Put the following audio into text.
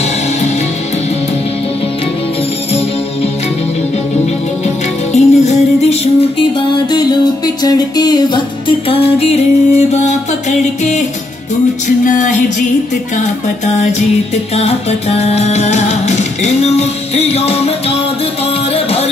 इन गर्दिशों के बादलों पे चढ़ के वक्त का गिरेबां पकड़ के पूछना है जीत का पता, जीत का पता। इन मुट्ठियों में चांद तारे भर।